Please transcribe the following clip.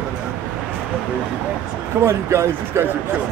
Come on, you guys. These guys are killing.